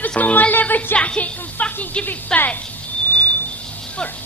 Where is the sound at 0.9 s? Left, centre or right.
Left.